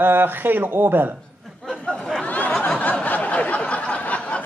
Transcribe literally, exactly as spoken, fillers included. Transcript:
Uh, gele oorbellen.